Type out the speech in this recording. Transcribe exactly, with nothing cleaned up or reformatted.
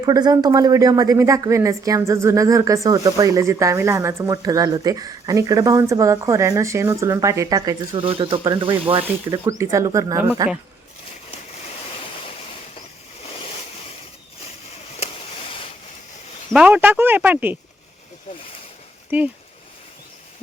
पुढे जाऊन तुम्हाला व्हिडिओमध्ये मी दाखवेनच की आमचं जुनं घर कसं होतं पहिलं, जिथं आम्ही लहानाचं मोठं झालो ते. आणि इकडं भाऊंचं बघा खोऱ्यानं शेण उचलून पाठी टाकायचं सुरू होतं, तोपर्यंत वैभव आता इकडे कुट्टी चालू करणार होता. मग काय? भाऊ टाकू काय पाटी ती?